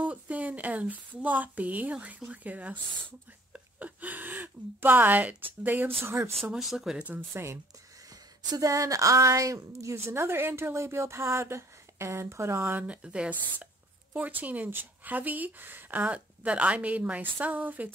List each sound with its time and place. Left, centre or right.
0.0 s speech: right
6.0 s speech: right
6.5 s speech: centre
7.3 s speech: right
8.1 s speech: right
9.9 s speech: right
12.8 s speech: centre